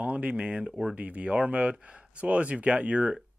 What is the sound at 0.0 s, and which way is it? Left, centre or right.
Speech, right.